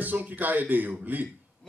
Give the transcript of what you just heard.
Ki ka ede yo. Li.